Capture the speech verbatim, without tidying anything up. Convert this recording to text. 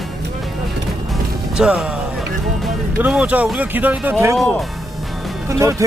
자, 여러분, 자, 우리가 기다리던 대구. 근데.